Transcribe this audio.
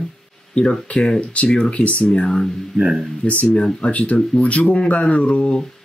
이렇게 집이 이렇게 있으면 어쨌든 우주 공간으로.